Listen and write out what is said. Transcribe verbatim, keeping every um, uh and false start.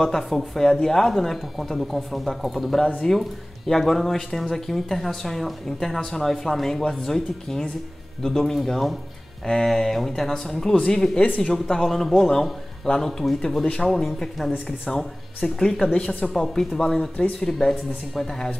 Botafogo foi adiado, né, por conta do confronto da Copa do Brasil. E agora nós temos aqui o Internacional, Internacional e Flamengo às dezoito e quinze do domingão. É, o Internacional, inclusive, esse jogo tá rolando bolão lá no Twitter. Eu vou deixar o link aqui na descrição. Você clica, deixa seu palpite valendo três free bets de cinquenta reais.